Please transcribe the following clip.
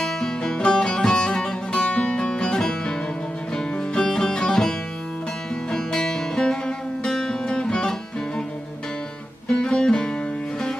(no speech)